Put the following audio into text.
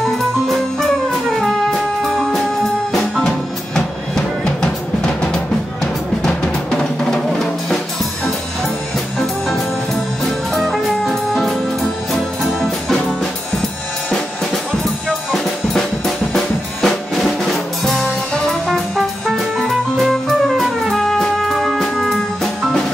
One more show card.